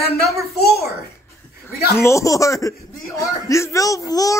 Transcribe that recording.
And number 4, we got floor. The art. You spelled floor.